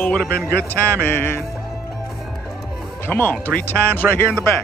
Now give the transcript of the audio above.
Would have been good timing. Come on, 3 times right here in the back.